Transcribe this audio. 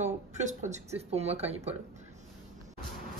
Plus productif pour moi quand il est pas là.